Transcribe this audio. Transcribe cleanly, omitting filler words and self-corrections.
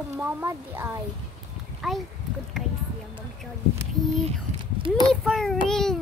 Mama di ay. Ay, good kayo siya mag-Jollibee. Me for real.